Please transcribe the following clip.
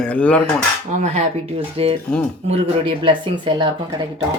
எல்லாருக்கும். ஆமாம், happy Tuesday. முருகருடைய blessings எல்லாருக்கும் கிடைக்கட்டும்.